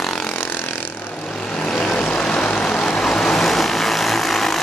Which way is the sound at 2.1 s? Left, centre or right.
Left.